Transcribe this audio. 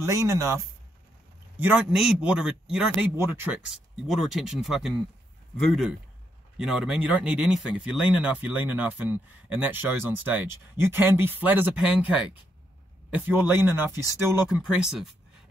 Lean enough, you don't need water. You don't need water tricks, water retention fucking voodoo. You know what I mean? You don't need anything. If you're lean enough, you're lean enough, and that shows on stage. You can be flat as a pancake. If you're lean enough, you still look impressive.